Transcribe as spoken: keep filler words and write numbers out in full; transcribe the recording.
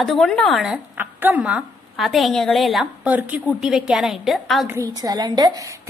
അതുകൊണ്ടാണ് അക്കമ്മ ആ തേങ്ങകളെല്ലാം പെറുക്കി കൂട്ടി വെക്കാനായിട്ട് ആഗ്രഹിച്ചത്. അല്ലാണ്ട്.